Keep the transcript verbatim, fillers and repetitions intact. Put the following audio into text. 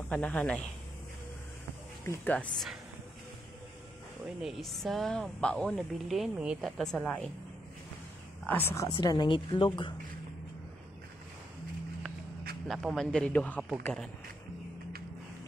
Kanahan ay. Pikas. Uy, na isa, ang paon nabilin, mangita ta sa lain. Asa ka sila nangitlog? Napa man diri duha ka pugaran.